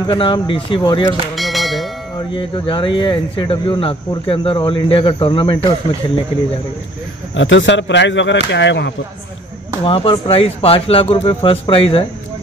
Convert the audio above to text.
का नाम DC warriors Aurangabad है और ये जो जा रही है NCW Nagpur के अंदर ऑल इंडिया का टूर्नामेंट है, उसमें खेलने के लिए जा रही है। तो सर, प्राइस वगैरह क्या है वहाँ पर? वहाँ पर प्राइस 5 लाख रुपए फर्स्ट प्राइज़ है।